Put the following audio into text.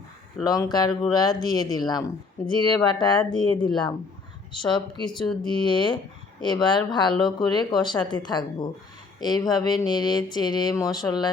লঙ্কার গুঁড়া দিয়ে দিলাম, জিরে বাটা দিয়ে দিলাম। সব কিছু দিয়ে এবার ভালো করে কষাতে থাকবো। এইভাবে নেড়ে চেড়ে মশলা।